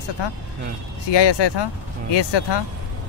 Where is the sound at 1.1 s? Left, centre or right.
Left.